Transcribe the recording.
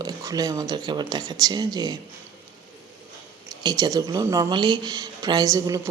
খুলে আমাদেরকে আবার দেখাচ্ছে যে এই চাদরগুলো নর্মালি প্রাইস এগুলো।